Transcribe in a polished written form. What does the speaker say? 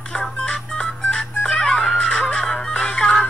けど。1 더하기.